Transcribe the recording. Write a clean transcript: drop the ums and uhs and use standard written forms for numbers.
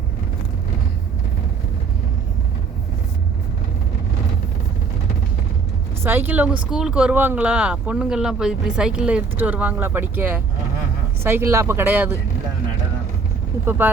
சைக்கிளில் உங்கள் ஸ்கூலுக்கு வருவாங்களா பொண்ணுங்கள்லாம்? இப்போ இப்படி சைக்கிளில் எடுத்துகிட்டு வருவாங்களா படிக்க? சைக்கிள்லாம் அப்போ கிடையாது. எல்லாம் நடதான். இப்போ.